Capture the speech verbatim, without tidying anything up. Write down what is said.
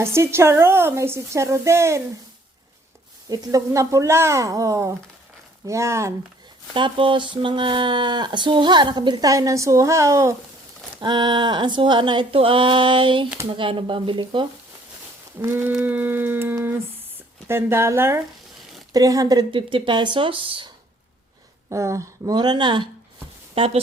Sitsaro, may sitsaro din. Itlog na pula, oh. Yan. Tapos mga suha, nakabili tayo ng suha, oh. Ah, ang suha na ito ay magkano ba ang bili ko? Mm, ten dollars, three hundred fifty pesos. Oh, mura na. Tapos